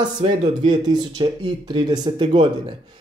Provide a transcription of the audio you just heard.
Sve do 2030. godine.